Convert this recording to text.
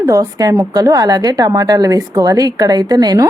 దోసకాయ ముక్కలు అలాగే టమాటాలు వేసుకోవాలి. ఇక్కడైతే నేను